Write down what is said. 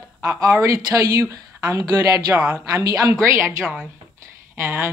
I already tell you I'm good at drawing. I mean, I'm great at drawing. And I